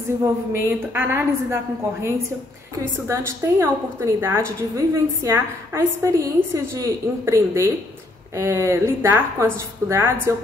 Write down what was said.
Desenvolvimento, análise da concorrência, que o estudante tenha a oportunidade de vivenciar a experiência de empreender, lidar com as dificuldades e